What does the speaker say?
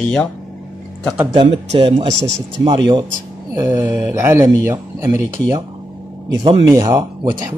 تقدمت مؤسسة ماريوت العالمية الأمريكية بضمها.